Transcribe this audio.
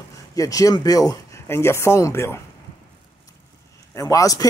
your gym bill, and your phone bill. And while it's